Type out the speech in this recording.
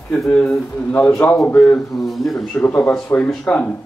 Kiedy należałoby, nie wiem, przygotować swoje mieszkanie.